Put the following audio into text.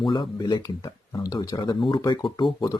ಮೂಲ ಬೆಲೆಕ್ಕಿಂತ ಅನ್ನುವಂಥ ವಿಚಾರ. ಅಂದರೆ 100 ರೂಪಾಯಿ ಕೊಟ್ಟು ಹೋದ.